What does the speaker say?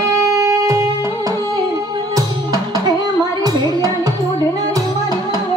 મારી ભેડિયાની ઓઢનારી મારી.